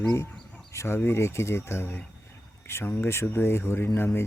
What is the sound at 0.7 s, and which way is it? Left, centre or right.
Speech, left.